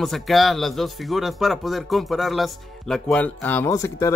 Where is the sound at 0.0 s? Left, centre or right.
Centre.